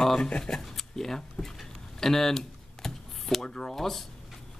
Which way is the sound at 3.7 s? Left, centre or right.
Centre.